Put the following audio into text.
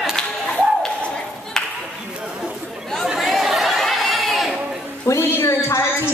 We need your entire team.